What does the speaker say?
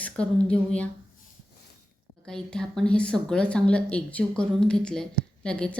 करून घेऊया. बघा, इथे आपण हे सगळं चांगलं एकजीव करून घेतलं आहे. लगेच.